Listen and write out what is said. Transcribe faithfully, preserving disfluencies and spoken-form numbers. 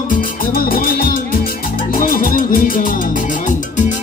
Qué bueno que bailan. Y vamos a ver un temita más.